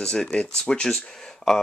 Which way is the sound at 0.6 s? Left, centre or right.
Centre.